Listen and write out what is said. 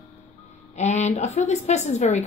And I feel this person's very